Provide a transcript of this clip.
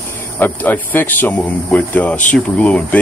I fixed some of them with super glue and